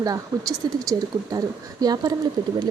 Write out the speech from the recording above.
కూడా ఉచ్చస్థితికి చేరుకుంటారు. వ్యాపారంలో పెట్టుబడులు.